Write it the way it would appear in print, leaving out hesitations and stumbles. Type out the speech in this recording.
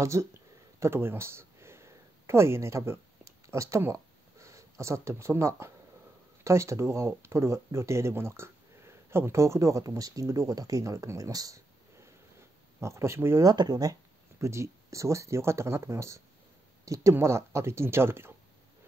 はずだと思います。とはいえね、多分、明日も明後日もそんな大した動画を撮る予定でもなく、多分トーク動画とモシキング動画だけになると思います。まあ今年もいろいろあったけどね、無事過ごせてよかったかなと思います。って言ってもまだあと1日あるけど。